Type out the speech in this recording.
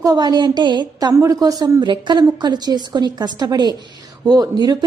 కోవాలి అంటే తమ్ముడి కోసం రెక్కల ముక్కలు చేసుకుని కష్టపడే ఓ.